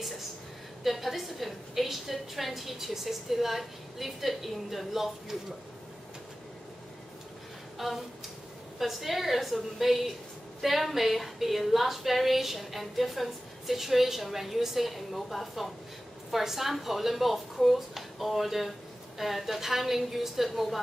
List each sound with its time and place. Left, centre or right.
0.8 s a woman's voice: centre
8.7 s a woman's voice: centre